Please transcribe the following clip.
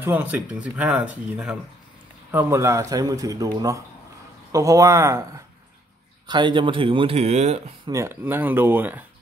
ช่วง 10-15 นาทีนะครับ ถ้าเวลาใช้มือถือดูเนาะ ก็เพราะว่า ใครจะมาถือมือถือเนี่ยนั่งดูเนี่ย